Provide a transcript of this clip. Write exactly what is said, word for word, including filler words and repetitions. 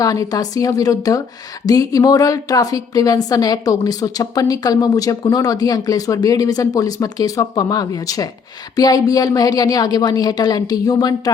અનિતા સિંહ વિરુદ્ધ The Immoral Traffic Prevention Act ઓગણીસો છપ્પનની કલમો મુજબ ગુનો નોંધી અંકલેશ્વર બે ડિવિઝન પોલીસ મથકે સોંપવામાં આવ્યા છે. પીઆઈ બીએલ મહેરિયાની આગેવાની હેઠળ એન્ટી હ્યુમન.